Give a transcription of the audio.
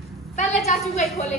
पहले चाचू का ही खोले।